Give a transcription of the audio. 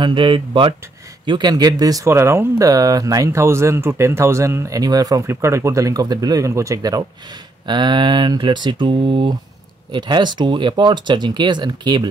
But you can get this for around 9,000 to 10,000 anywhere from Flipkart. I'll put the link of that below. You can go check that out. And let's see, it has two AirPods, charging case and cable.